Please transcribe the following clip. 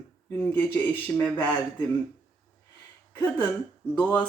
Dün gece eşime verdim. Kadın doğası.